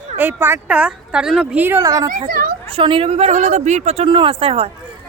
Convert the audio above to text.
এই পার্কটা, তার জন্য ভিড়ও লাগানো থাকে। শনি রবিবার হলে তো ভিড় প্রচণ্ড রাস্তায় হয়।